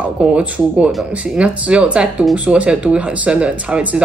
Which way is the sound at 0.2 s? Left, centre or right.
Right.